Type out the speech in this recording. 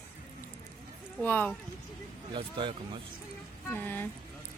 Wow. Birazcık daha yakınlaş.